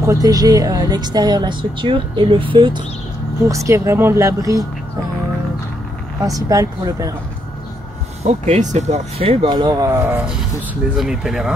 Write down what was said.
Protéger l'extérieur de la structure et le feutre pour ce qui est vraiment de l'abri principal pour le pèlerin. Ok, c'est parfait. Bah alors, à tous les amis pèlerins.